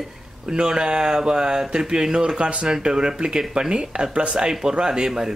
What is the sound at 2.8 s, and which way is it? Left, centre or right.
Speech, centre.